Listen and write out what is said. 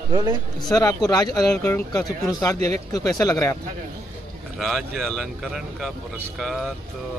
Sir, आपको राज्य अलंकरण का जो पुरस्कार दिया गया, तो कैसा लग रहा है आपको? राज्य अलंकरण का पुरस्कार तो